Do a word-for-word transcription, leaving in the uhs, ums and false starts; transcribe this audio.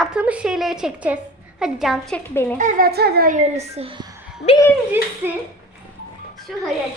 Yaptığımız şeyleri çekeceğiz. Hadi Can, çek beni. Evet, hadi hayırlısı. Birincisi şu hayal.